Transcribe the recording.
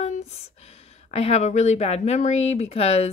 I have a really bad memory because